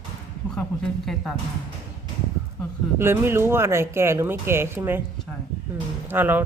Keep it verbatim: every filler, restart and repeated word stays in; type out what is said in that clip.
ลูกค้าผมใช้กรรไกรตัดนะก็คือ เลยไม่รู้ว่าอะไรแก่หรือไม่แก่ใช่ไหม ใช่ อืมถ้าเรา